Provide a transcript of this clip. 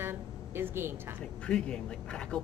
is game time. It's like pregame, like crackle.